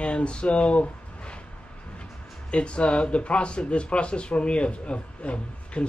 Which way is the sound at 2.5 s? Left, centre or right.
Left.